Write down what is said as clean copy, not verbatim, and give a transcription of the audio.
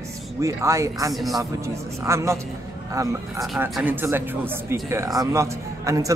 I am in love with Jesus. I'm not an intellectual speaker. I'm not an intellectual.